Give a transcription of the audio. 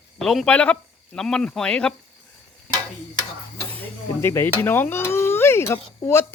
ลงไปแล้วครับ น้ำมันหอยครับ เป็นจังไดพี่น้องเอ้ยครับอัว